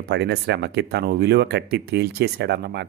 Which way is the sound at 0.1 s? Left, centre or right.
Right.